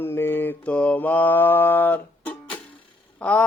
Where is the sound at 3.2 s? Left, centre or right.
Left.